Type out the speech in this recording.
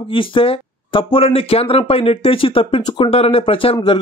ఇస్తే తప్పులన్నీ కేంద్రంపై నెట్టేసి తప్పించుకుంటారనే ప్రచారం జరుగుతుంది.